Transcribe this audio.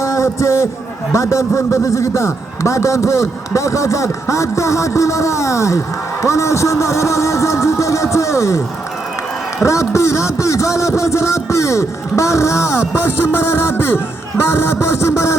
হচ্ছে button phone প্রতিযোগিতা, button phone. দেখা যাক, হাড্ডাহাড্ডি লড়াই, অনেক সুন্দর এবং একজন জিতে গেছে। রাব্বি, রাব্বি জয়লাভ করেছে রাব্বি, বাররা পশ্চিম পাড়া রাব্বি, বাররা পশ্চিম পাড়া।